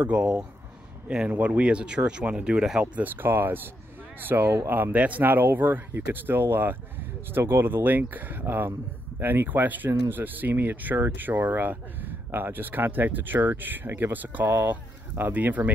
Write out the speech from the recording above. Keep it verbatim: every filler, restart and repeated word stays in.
Goal and what we as a church want to do to help this cause. So um, that's not over. You could still uh, still go to the link. Um, any questions, uh, see me at church, or uh, uh, just contact the church, uh, give us a call. Uh, the information.